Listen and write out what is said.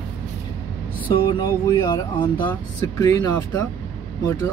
So now we are on the screen of the motor.